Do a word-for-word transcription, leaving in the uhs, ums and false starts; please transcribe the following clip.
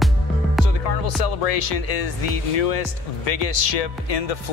So the Carnival Celebration is the newest, biggest ship in the fleet.